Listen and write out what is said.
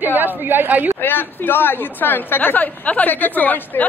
That's for you. Are you? Yeah, dog, you turn. That's how you do for your.